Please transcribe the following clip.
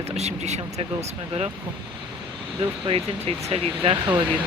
1988 roku był w pojedynczej celi w Dachau od